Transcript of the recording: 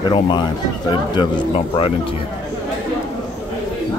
They don't mind. They'll just bump right into you.